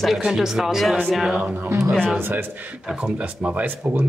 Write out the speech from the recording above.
Ihr könnt es rausholen, ja. Haben. Also das heißt, da kommt erstmal Weißburgunder.